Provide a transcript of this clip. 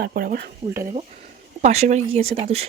তারপর আবার উল্টে দেবো। পাশের বাড়ি গিয়েছে দাদু।